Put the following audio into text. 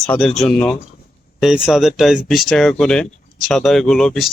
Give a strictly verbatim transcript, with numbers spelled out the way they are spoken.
ছাদের জন্য। এই ছাদের টাইলস বিশ টাকা করে, সাদাগুলো বিশ।